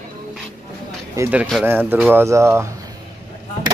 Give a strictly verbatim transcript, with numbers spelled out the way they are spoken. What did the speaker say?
इधर खड़े हैं दरवाज़ा।